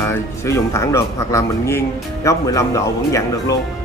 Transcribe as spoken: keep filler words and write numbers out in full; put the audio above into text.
Sử dụng thẳng được, hoặc là mình nghiêng góc mười lăm độ vẫn vặn được luôn.